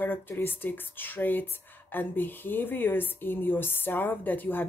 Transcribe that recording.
Characteristics, traits, and behaviors in yourself that you have